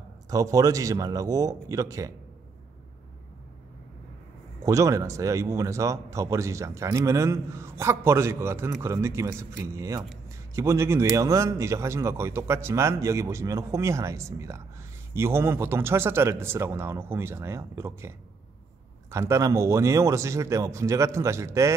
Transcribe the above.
더 벌어지지 말라고 이렇게 고정을 해놨어요. 이 부분에서 더 벌어지지 않게. 아니면은 확 벌어질 것 같은 그런 느낌의 스프링이에요. 기본적인 외형은 이제 화신과 거의 똑같지만 여기 보시면 홈이 하나 있습니다. 이 홈은 보통 철사 자를 때 쓰라고 나오는 홈이잖아요. 이렇게 간단한 뭐 원예용으로 쓰실 때, 뭐 분재 같은 거 하실 때.